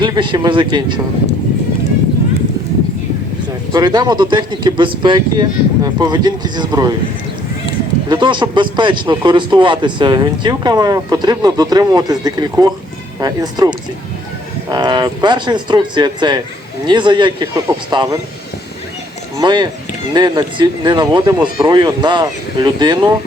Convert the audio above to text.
Стрільбище ми закінчили. Так, перейдемо до техніки безпеки поведінки зі зброєю. Для того, щоб безпечно користуватися гвинтівками, потрібно дотримуватись декількох інструкцій. Перша інструкція — це ні за яких обставин ми не наводимо зброю на людину.